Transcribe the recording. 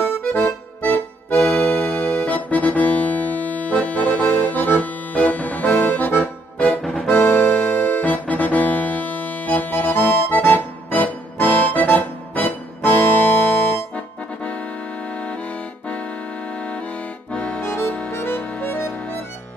(no speech)